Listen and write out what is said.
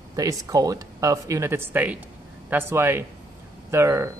the East Coast of United States. That's why the